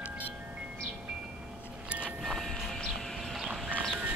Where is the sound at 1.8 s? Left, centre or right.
Right.